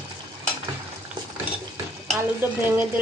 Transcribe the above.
আলুটা ভেঙে দিলাম।